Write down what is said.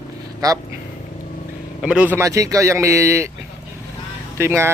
ครับ เรามาดูสมาชิกก็ยังมี ทีมงาน